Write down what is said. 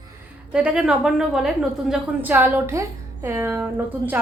তো এটাকে নবান্ন বলে। নতুন যখন চাল ওঠে, নতুন চাল।